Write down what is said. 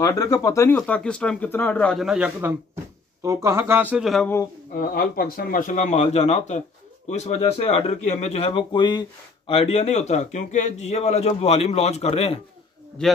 Order का पता नहीं होता किस टाइम कितना ऑर्डर आ जाना यकदम, तो कहाँ कहाँ से जो है वो आल पाकिस्तान माशाल्लाह माल जाना होता है। तो इस वजह से ऑर्डर की हमें जो है वो कोई आइडिया नहीं होता, क्योंकि ये वाला जो वॉल्यूम लॉन्च कर रहे हैं।